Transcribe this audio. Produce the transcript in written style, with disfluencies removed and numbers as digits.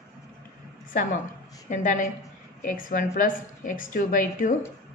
സമം എന്താണ്? X1 plus x2 by two.